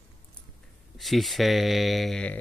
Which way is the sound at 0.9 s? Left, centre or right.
Centre.